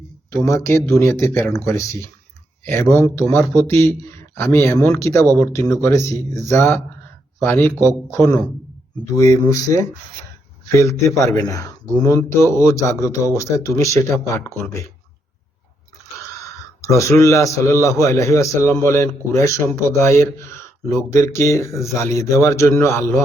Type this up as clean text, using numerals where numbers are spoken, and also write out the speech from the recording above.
তোমাকে দুনিয়াতে প্রেরণ করেছি এবং তোমার প্রতি আমি এমন কিতাব অবতীর্ণ করেছি যা পানি কখনো ধুয়ে মুছে ফেলতে পারবে না। ঘুমন্ত ও জাগ্রত অবস্থায় তুমি সেটা পাঠ করবে। রাসূলুল্লাহ সাল্লাল্লাহু আলাইহি ওয়াসাল্লাম বলেন, কুরাইশ সম্প্রদায়ের লোকদেরকে জ্বালিয়ে দেওয়ার জন্য আল্লাহ।